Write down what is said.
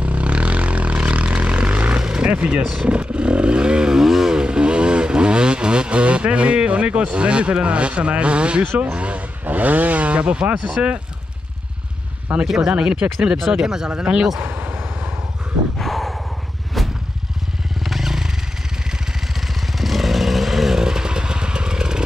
Έφυγες. Εν τέλει ο Νίκος δεν ήθελε να ξαναέρθει πίσω και αποφάσισε. Πάμε εκεί κοντά να γίνει πιο extreme το επεισόδιο. Κάνε λίγο.